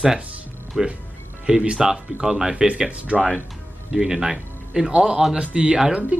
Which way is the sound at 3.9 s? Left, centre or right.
Centre.